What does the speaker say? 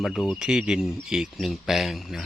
มาดูที่ดินอีกหนึ่งแปลงนะ